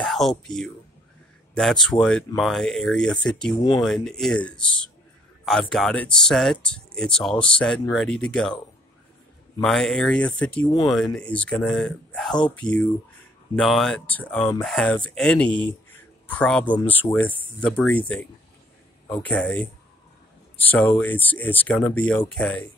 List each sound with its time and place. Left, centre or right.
0.0 s speech: centre
9.6 s speech: centre
15.9 s a sound: centre
16.8 s speech: centre
19.2 s speech: centre